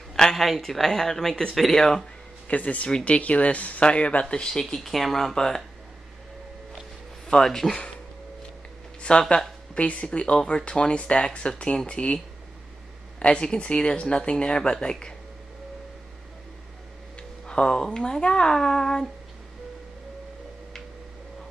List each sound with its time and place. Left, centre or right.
0.1 s speech: centre
2.4 s speech: left; by 5.6 s centre
7.2 s speech: centre
9.1 s speech: centre
13.2 s speech: centre
17.5 s speech: centre